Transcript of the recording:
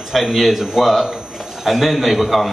10 years of work, and then they become